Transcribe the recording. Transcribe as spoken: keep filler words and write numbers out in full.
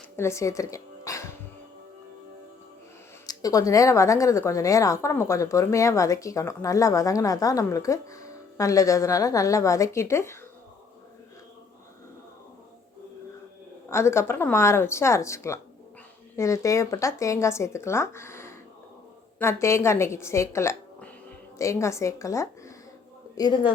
இதில் சேர்த்துருக்கேன். இது கொஞ்சம் நேரம் வதங்குறது கொஞ்சம் நேரம் ஆகும். நம்ம கொஞ்சம் பொறுமையாக வதக்கிக்கணும். நல்லா வதங்கினா தான் நம்மளுக்கு நல்லது. அதனால் நல்லா வதக்கிட்டு அதுக்கப்புறம் நம்ம ஆற வச்சு அரைச்சிக்கலாம். இதில் தேவைப்பட்டால் தேங்காய் சேர்த்துக்கலாம். நான் தேங்காய் இன்றைக்கி சேர்க்கலை, தேங்காய் சேர்க்கலை. இருந்தது.